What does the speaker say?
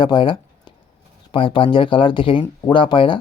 পায়রা, পাঞ্জার কালার দেখে নিন, ওড়া পায়রা।